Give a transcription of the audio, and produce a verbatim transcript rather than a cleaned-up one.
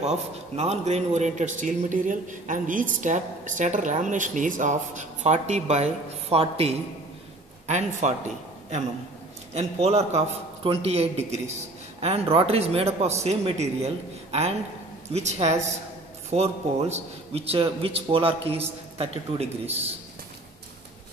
Of non-grain oriented steel material, and each stat stator lamination is of forty by forty and forty millimeters and pole arc of twenty-eight degrees, and rotor is made up of same material and which has four poles, which, uh, which pole arc is thirty-two degrees.